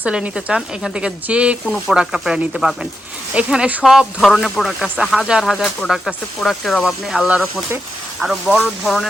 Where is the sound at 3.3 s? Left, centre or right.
Centre.